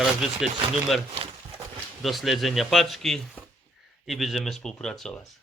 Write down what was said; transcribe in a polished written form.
Zaraz wyślę Ci numer do śledzenia paczki i będziemy współpracować.